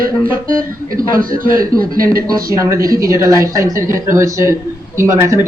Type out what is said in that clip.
পরিবর্তে একটু কনসেপচুয়াল, একটু open ended question আমরা দেখেছি, যেটা লাইফ সায়েন্সের ক্ষেত্রে হয়েছে কিংবা ম্যাথামেটিক্স।